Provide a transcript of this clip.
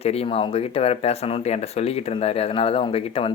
தெரியுமா, உங்ககிட்ட வேற பேசணுன்ட்டு என்கிட்ட சொல்லிக்கிட்டு இருந்தார், அதனால தான் உங்ககிட்ட வந்து.